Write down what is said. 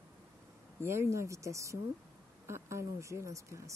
Il y a une invitation à allonger l'inspiration.